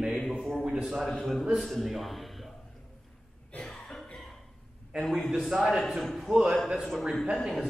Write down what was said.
Made before we decided to enlist in the army of God. And we've decided to put, that's what repenting is.